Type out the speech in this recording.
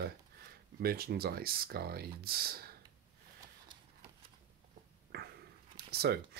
Merchandise guides. So,